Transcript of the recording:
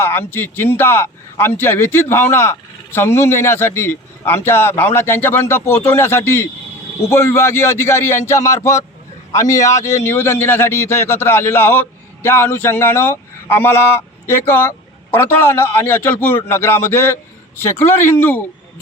आमची चिंता, आमच्या व्यथित भावना समजून देण्यासाठी, आमच्या भावना त्यांच्यापर्यंत पोहोचवण्यासाठी उपविभागीय अधिकारी यांच्यामार्फत आम्ही आज हे निवेदन देण्यासाठी इथं एकत्र आलेलो आहोत. त्या अनुषंगानं आम्हाला एक परतवाडा आणि अचलपूर नगरामध्ये सेक्युलर हिंदू.